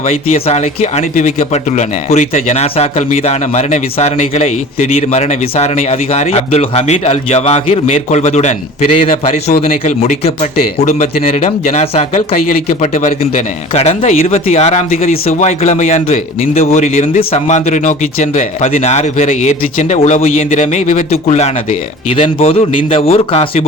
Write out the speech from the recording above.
வைத்தியசாலைக்கு அனுப்பி வைக்கப்பட்டுள்ளன. குறித்த ஜனாசாக்கள் மீதான மரண விசாரணைகளை திடீர் மரண விசாரணை அதிகாரி அப்துல் ஹமீத் அல் ஜவாஹிர் மேற்கொள்வதுடன் பிரேத பரிசோதனைகள் முடிக்கப்பட்டு குடும்பத்தினரிடம் ஜனாசாக்கள் கையளிக்கப்பட்டு வருகின்றன. கடந்த 26ஆம் தேதி செவ்வாய்க்கிழமை அன்று நிந்தவூரில் இருந்து சம்மாந்துறை நோக்கி சென்ற 16 பேரை ஏற்றிச் சென்ற உளவு இயந்திரமே விபத்துக்குள்ளானது. இதன்போது நிந்தவூர் காசிபுரம்